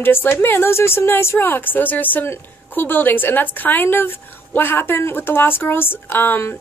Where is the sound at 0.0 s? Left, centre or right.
Left.